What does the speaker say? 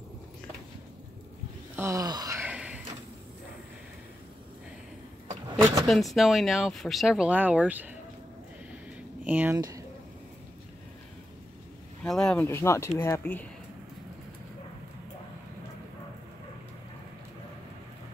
Oh, it's been snowing now for several hours, and my lavender's not too happy.